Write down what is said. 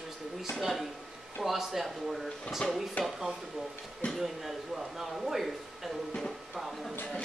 That we studied crossed that border, and so we felt comfortable in doing that as well. Now, our lawyers had a little bit of a problem with that.